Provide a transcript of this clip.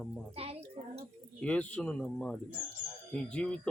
నమ్మాలి, యేసును నమ్మాలి. నీ జీవితం.